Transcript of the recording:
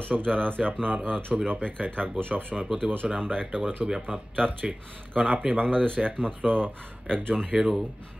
দর্শক যারা আছে আপনার ছবির অপেক্ষায় থাকবো সবসময়। প্রতি বছরে আমরা একটা করে ছবি আপনার চাচ্ছি, কারণ আপনি বাংলাদেশে একমাত্র একজন হিরো।